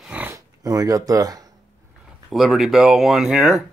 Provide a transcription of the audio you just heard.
And we got the Liberty Bell one here.